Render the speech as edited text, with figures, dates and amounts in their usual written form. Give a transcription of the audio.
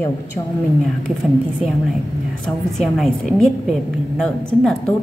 Cho mình cái phần video này, sau video này sẽ biết về lợn rất là tốt.